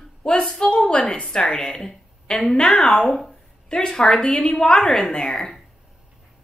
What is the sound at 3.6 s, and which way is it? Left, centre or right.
A woman's voice, left.